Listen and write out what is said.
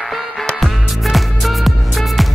(no speech)